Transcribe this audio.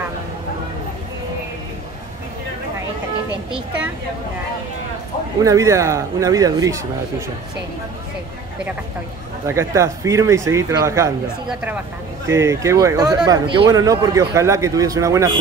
A esta que es dentista. Una vida durísima la tuya. Sí, sí, pero acá estoy. Acá estás firme y seguís trabajando. Sigo trabajando. Qué bueno, o sea, bueno, qué bueno no, porque ojalá que tuviese una buena